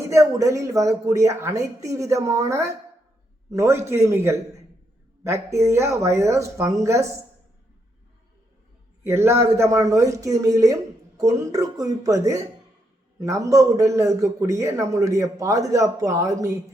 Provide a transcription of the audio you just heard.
மனித உடலில் வரக்கூடிய அனைத்து விதமான நோய் கிருமிகள், bacteria, virus, fungus, எல்லா விதமான நோய் கிருமிகளையும் கொன்று குவிப்பது நம்ம உடலில் இருக்கக்கூடிய நம்மளுடைய பாதுகாப்பு ஆர்மி.